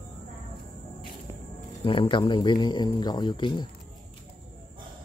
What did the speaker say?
Nè, em cầm đèn pin đi, em gọi vô kiến nè.